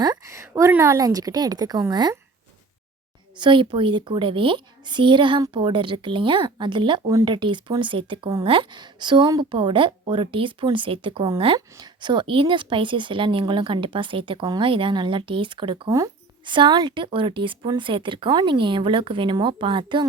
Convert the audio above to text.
ஒரு 4-5 கிட்டே எடுத்துக்கோங்க. ஸோ இப்போது இது கூடவே சீரகம் பவுடர் இருக்கு இல்லையா, அதில் 1.5 டீஸ்பூன் சேர்த்துக்கோங்க. சோம்பு பவுடர் 1 டீஸ்பூன் சேர்த்துக்கோங்க. ஸோ இந்த ஸ்பைசஸ் எல்லாம் நீங்களும் கண்டிப்பாக சேர்த்துக்கோங்க, இதான் நல்லா டேஸ்ட் கொடுக்கும். சால்ட்டு 1 டீஸ்பூன் சேர்த்துருக்கோம். நீங்கள் எவ்வளோக்கு வேணுமோ பார்த்து.